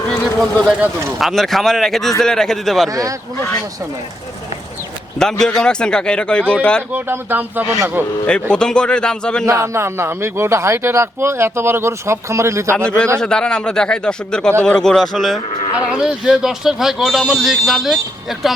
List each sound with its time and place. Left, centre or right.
0.3 s speech: centre
2.9 s speech: right
5.2 s speech: centre
6.9 s speech: right
8.3 s speech: centre
9.5 s a man's voice: right
13.1 s speech: centre
15.9 s speech: centre